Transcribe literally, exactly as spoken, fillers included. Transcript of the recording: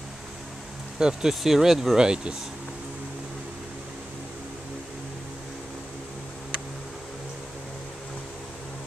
Have to see red varieties.